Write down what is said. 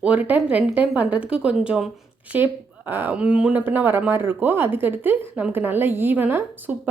ஒரு டைம் ரெண்டு டைம் பண்ணுறதுக்கு கொஞ்சம் ஷேப் முன்ன பின்ன வர மாதிரி இருக்கும். அதுக்கடுத்து நமக்கு நல்ல ஈவனாக சூப்பர்.